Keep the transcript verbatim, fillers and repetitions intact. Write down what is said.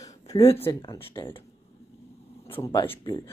Blödsinn anstellt. Zum Beispiel.